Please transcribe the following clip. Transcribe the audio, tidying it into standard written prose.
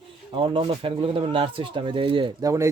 আমার অন্য অন্য ফ্যানগুলো কিন্তু নাট সিস্টেম। এই যে দেখুন, এই।